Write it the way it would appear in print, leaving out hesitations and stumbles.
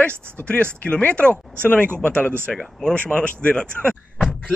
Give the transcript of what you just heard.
130 kilometrov, saj ne vem, koliko ima tale dosega. Moram še malo študirati.